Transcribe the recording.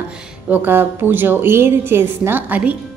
ఒక పూజ ఏది చేసినా అది.